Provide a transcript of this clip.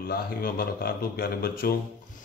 वबरकातुहू। प्यारे बच्चों,